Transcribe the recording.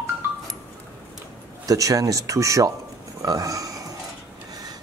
The chain is too short.